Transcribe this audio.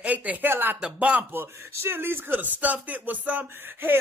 Ate the hell out the bumper. She at least could have stuffed it with some. Hell,